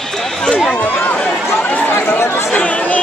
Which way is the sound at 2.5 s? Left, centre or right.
Left.